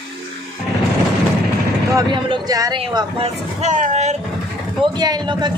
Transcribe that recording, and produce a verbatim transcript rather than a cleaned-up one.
तो अभी हम लोग जा रहे हैं वापस घर। हो गया इन लोग का।